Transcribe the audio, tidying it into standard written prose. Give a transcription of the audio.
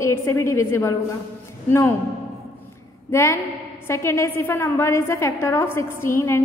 8 से भी divisible होगा? No. Then second is if a number is a factor of 16 and